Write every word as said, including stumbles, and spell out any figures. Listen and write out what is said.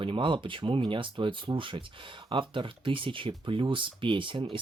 Понимала, почему меня стоит слушать. Автор тысячи плюс песен.